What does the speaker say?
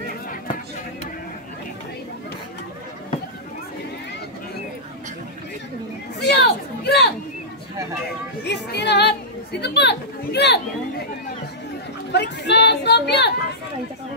Siap, gerak. Istirahat di tempat, gerak. Periksa kerapian.